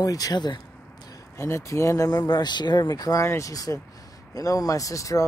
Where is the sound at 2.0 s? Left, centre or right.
Left.